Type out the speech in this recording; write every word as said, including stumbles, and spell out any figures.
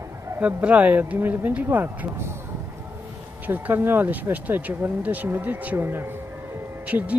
Febbraio duemilaventiquattro, c'è il Carnevale, si festeggia quarantesima edizione, c'è.